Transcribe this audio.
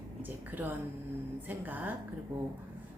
이제 그런 생각, 그리고.